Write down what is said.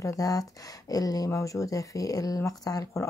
المفردات اللي موجودة في المقطع القرآني.